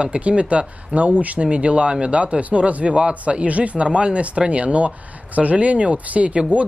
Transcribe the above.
Какими-то научными делами, да, то есть, ну, развиваться и жить в нормальной стране. Но, к сожалению, вот все эти годы